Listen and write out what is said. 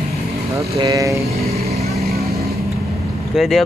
Okay. Pwede.